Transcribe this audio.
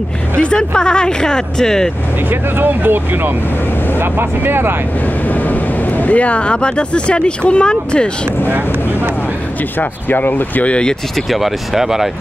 Die sind verheiratet. Ich hätte so ein Boot genommen. Da passen mehr rein. Ja, aber das ist ja nicht romantisch. Geschafft, yarıldık ya, yetiştik ya Barış. He Baray.